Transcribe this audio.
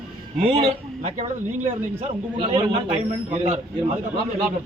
மூணு. லக்கேபாளையத்துல நீங்களே இருந்தீங்க சார். உங்க முன்னாலே 2 நாள் டைம் வந்தார். அதுக்கப்புறம்.